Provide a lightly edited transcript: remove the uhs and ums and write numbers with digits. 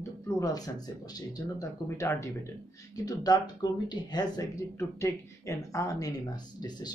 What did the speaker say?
Plural সেন্সে বসে, এই জন্য the committee are divided. কিন্তু that committee has agreed to take an unanimous decision.